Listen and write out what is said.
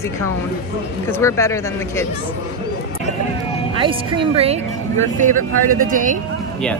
Cone, because we're better than the kids. Ice cream break, your favorite part of the day? Yeah.